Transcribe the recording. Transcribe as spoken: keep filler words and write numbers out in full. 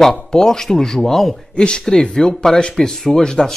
O apóstolo João escreveu para as pessoas da